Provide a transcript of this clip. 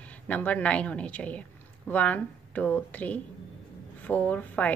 Number 9 होने चाहिए। 1 2 3 4 5।